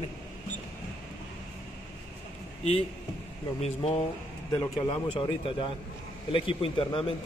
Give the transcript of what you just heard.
Y lo mismo de lo que hablábamos ahorita, ya el equipo internamente.